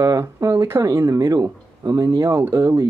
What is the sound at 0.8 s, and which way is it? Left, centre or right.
Speech, right.